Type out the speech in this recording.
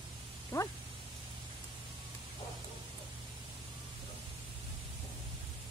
Come on.